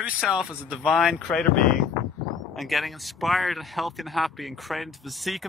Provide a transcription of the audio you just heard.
True self as a divine creator being and getting inspired and healthy and happy and creating the physique.